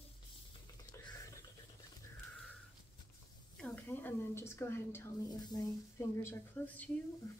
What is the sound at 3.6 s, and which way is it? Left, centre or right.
A woman's voice, centre.